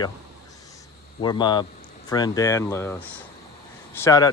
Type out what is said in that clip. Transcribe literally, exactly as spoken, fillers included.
Where my friend Dan lives. Shout out.